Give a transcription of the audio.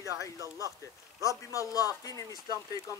İlahe illallah'tır. Rabbim Allah, dinim İslam, Peygamber.